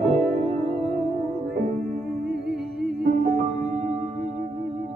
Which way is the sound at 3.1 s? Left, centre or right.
Right.